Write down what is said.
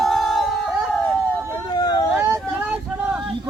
কি?